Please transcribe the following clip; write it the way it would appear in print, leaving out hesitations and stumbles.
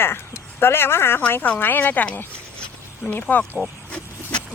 ตอนแรกมาหาหอยเขาไงแล้วจ้ะเนี่ย วันนี้พ่อกบ